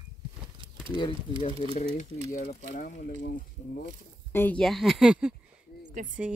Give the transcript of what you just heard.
Sí, ahorita ya es el resto y ya la paramos, luego vamos con el otro. Y ya. Sí.